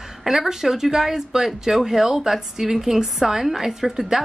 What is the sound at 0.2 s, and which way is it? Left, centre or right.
Speech, centre.